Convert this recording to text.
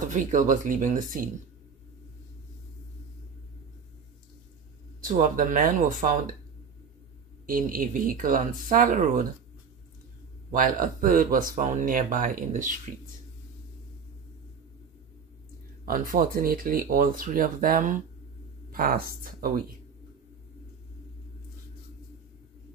The vehicle was leaving the scene. Two of the men were found in a vehicle on Saddle Road, while a third was found nearby in the street. Unfortunately, all three of them passed away.